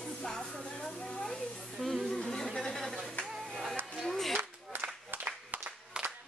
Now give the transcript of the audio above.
Smile for the lovely ladies.